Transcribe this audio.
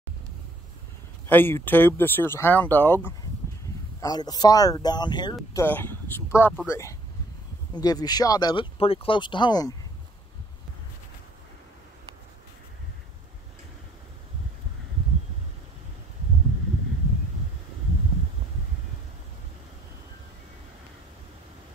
Hey YouTube, this here's a hound dog out of the fire down here at some property. I'll give you a shot of it, pretty close to home.